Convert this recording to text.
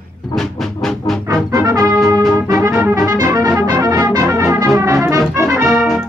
(no speech)